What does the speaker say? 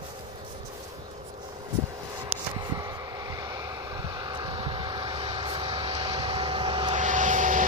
(no speech)